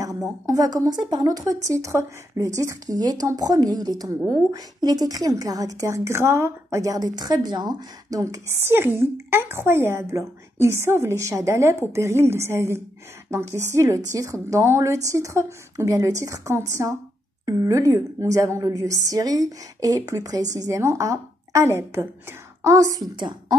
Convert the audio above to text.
On va commencer par notre titre. Le titre qui est en premier, il est en haut, il est écrit en caractère gras, regardez très bien. Donc, Syrie, incroyable. Il sauve les chats d'Alep au péril de sa vie. Donc ici, le titre, dans le titre, ou bien le titre contient le lieu. Nous avons le lieu Syrie et plus précisément à Alep. Ensuite,